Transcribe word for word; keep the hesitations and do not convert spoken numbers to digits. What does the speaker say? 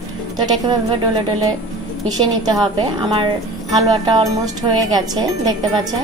তো এটাকে এভাবে ডলে ডলে মিশিয়ে নিতে হবে। আমার হালুয়াটা অলমোস্ট হয়ে গেছে, দেখতে পাচ্ছেন।